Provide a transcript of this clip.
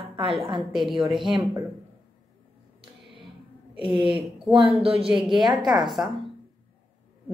Al anterior ejemplo. Cuando llegué a casa,